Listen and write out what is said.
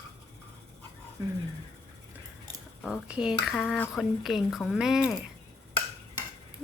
โอเคค่ะ คนเก่งของแม่